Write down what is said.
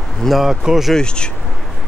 Na korzyść.